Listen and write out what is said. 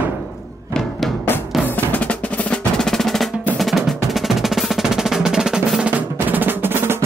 (no speech)